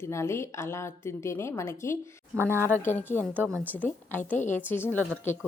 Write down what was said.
తినాలి. అలా తింటేనే మనకి మన ఆరోగ్యానికి ఎంతో మంచిది. అయితే ఏ సీజన్లో దొరికే.